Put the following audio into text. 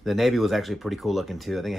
The navy was actually pretty cool looking too. I think it